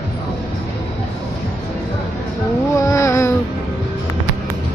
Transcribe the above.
Whoa.